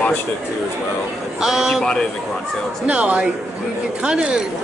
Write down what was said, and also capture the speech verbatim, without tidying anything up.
Watched it too as well. Like, you bought it in the garage sale. No, I you, you kind of.